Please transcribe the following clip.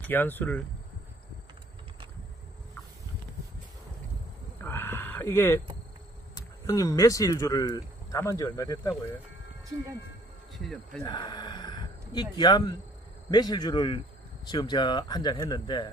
귀한 술을 이게 형님 매실주를 담은 지 얼마 됐다고요? 7년. 7년, 8년. 이 귀한 매실주를 지금 제가 한 잔 했는데.